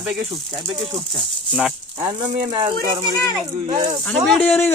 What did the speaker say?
বেগে শুকছা, বেগে শুকছা। না। আমি ভিডিও।